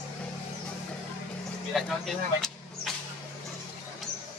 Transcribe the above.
មានអាចចង់ជើងហ្នឹង?